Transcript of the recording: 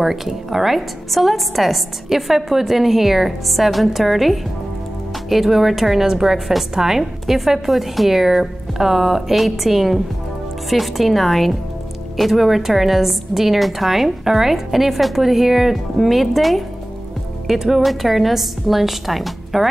Working, all right? So let's test. If I put in here 7:30, it will return as breakfast time. If I put here 18:59, it will return as dinner time, all right? And if I put here midday, it will return as lunchtime.